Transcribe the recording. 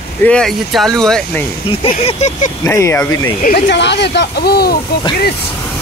ये चालू है? नहीं नहीं अभी नहीं। मैं चढ़ा देता वो क्रिस।